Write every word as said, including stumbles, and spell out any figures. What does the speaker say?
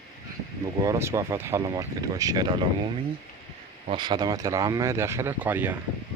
بجوار أسواق فتح الله ماركت والشارع العمومي والخدمات العامة داخل القرية.